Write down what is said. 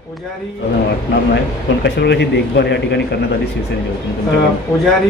पुजारी वाटणार नाही, पण कशा प्रकारची देखभाल या ठिकाणी करण्यात आली शिवसेनेच्या वतीने तुमच्याकडून? पुजारी.